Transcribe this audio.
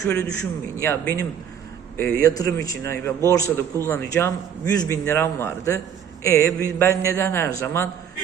Şöyle düşünmeyin. Ya benim yatırım için hani ben borsada kullanacağım 100 bin liram vardı. Ben neden her zaman